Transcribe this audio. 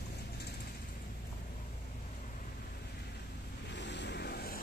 (no speech)